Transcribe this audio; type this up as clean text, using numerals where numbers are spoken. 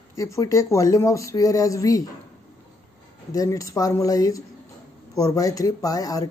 If we take volume of sphere as V, then its formula is 4 by 3 pi r.